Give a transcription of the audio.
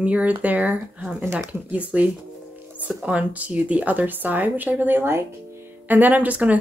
Mirror there, and that can easily slip onto the other side, which I really like. And then I'm just going to